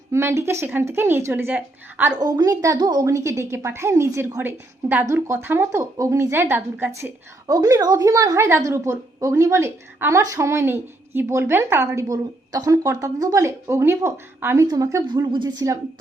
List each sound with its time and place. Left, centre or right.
0.1 s speech: right
2.1 s a woman's voice: right
2.7 s speech: right
3.1 s a woman's voice: right
6.9 s a woman's voice: right
12.0 s a woman's voice: right
14.7 s a woman's voice: right
15.0 s speech: right